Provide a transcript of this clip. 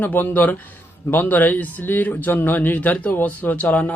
বন্দরে ইসলির জন্য নির্ধারিত অস্ত্র চালান।